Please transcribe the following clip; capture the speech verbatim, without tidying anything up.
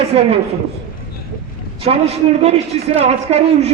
Seviyorsunuz. Çalıştırdığım işçisine asgari ücret.